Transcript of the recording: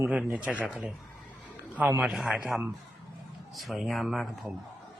รื่นในใจจากเลย เข้ามาถ่ายทำ สวยงามมากครับผม